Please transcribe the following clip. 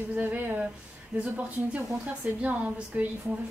Vous avez des opportunités, au contraire, c'est bien, hein, parce qu'ils font.